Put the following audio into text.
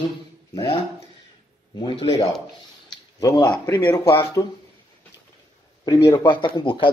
né? Muito legal. Vamos lá, primeiro quarto. Primeiro quarto tá com um bocado.